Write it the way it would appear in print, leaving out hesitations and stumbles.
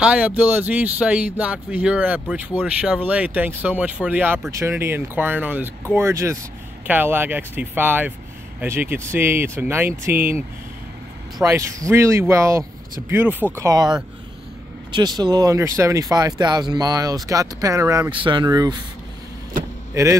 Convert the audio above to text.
Hi, Abdulaziz Saeed Naqvi here at Bridgewater Chevrolet. Thanks so much for the opportunity inquiring on this gorgeous Cadillac XT5. As you can see, it's a 19, priced really well. It's a beautiful car, just a little under 75,000 miles. Got the panoramic sunroof. It is